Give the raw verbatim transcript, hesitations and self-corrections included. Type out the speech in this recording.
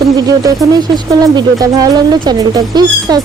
ভিডিওটা এখানেই শেষ করলাম। ভিডিওটা ভালো লাগলে চ্যানেলটা প্লিজ।